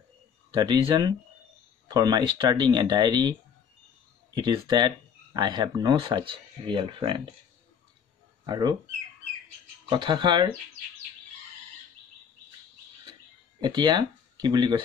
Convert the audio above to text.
The reason for my starting a diary, it is that I have no such real friend. আৰু কথাষাৰ এতিয়া কি বুলি কৈছে?